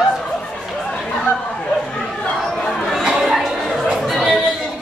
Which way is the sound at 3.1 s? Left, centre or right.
Centre.